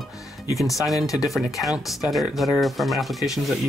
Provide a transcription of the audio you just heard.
You can sign into different accounts that are from applications that you